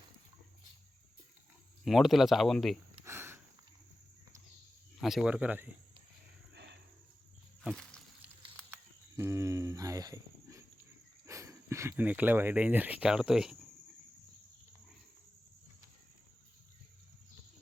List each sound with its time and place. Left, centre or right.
1.8 s speech: centre
3.0 s sniff: centre
4.9 s speech: centre
6.5 s wild animals: right
7.6 s a sound: centre
8.7 s a sound: centre
11.3 s speech: centre